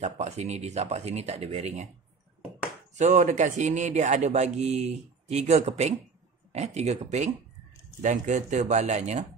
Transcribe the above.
Tapak sini, di tapak sini tak ada bearing eh. So dekat sini dia ada bagi 3 keping. 3 keping. Dan ketebalannya.